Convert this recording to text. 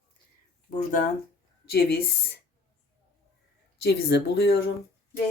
Buradan cevize buluyorum ve